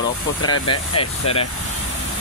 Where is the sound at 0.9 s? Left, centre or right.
Centre.